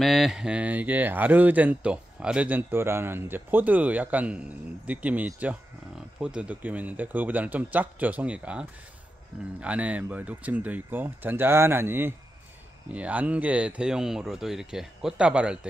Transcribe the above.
이게 아르젠토라는 이제 포드 약간 느낌이 있죠. 포드 느낌이 있는데 그거보다는 좀 작죠, 송이가. 안에 뭐 녹침도 있고 잔잔하니 이 안개 대용으로도 이렇게 꽃다발 할 때.